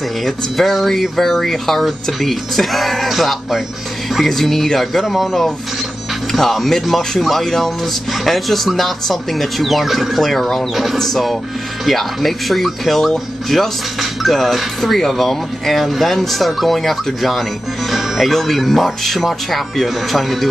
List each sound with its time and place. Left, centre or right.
0.2 s speech: centre
4.3 s speech: centre
6.5 s speech: centre